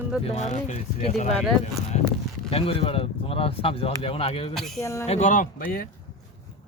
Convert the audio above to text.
সুন্দর দেহা নি? কি দি বারের? কেন করি বেটা, তোমরা সাবজি এখন আগে। এই গরম ভাইয়ে।